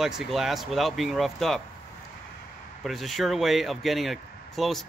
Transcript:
Plexiglass without being roughed up, but it's a sure way of getting a close